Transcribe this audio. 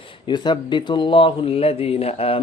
ইউসাব্বিতুল্লাহুল্লাযীনা।